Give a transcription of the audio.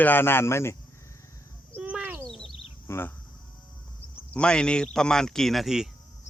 วลานานไหมนี่ ไม่ เหรอไม่นี่ประมาณกี่นาที?